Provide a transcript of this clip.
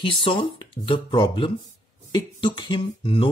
He solved the problem. It took him no